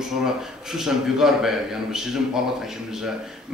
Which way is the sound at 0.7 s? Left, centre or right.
Centre.